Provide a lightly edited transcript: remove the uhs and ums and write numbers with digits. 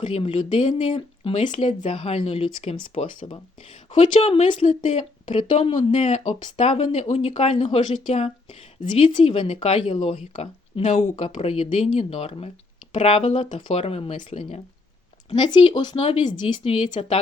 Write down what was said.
Крім людини, мислять загальнолюдським способом. Хоча мислити при тому не обставини унікального життя, звідси й виникає логіка, наука про єдині норми, правила та форми мислення. На цій основі здійснюється